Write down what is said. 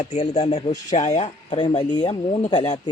തന്നെ ബുഷായ അത്രയും വലിയ 3 കലാത്തി.